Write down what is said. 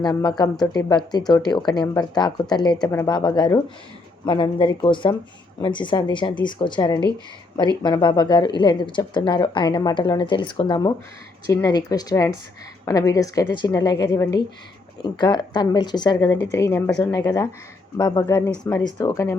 నమ్మకంతో భక్తితోటి ఒక నెంబర్ తాకు తల్లి అయితే మన బాబాగారు మనందరి కోసం మంచి సందేశాన్ని తీసుకొచ్చారండి. మరి మన బాబాగారు ఇలా ఎందుకు చెప్తున్నారో ఆయన మాటల్లోనే తెలుసుకుందాము. చిన్న రిక్వెస్ట్ ఫ్రెండ్స్, మన వీడియోస్కి అయితే చిన్న లైక్ అయితే ఇవ్వండి. ఇంకా తన్మేలు చూసారు కదండి, 3 నెంబర్స్ ఉన్నాయి కదా. బాబా గారిని స్మరిస్తూ ఒక నెంబర్.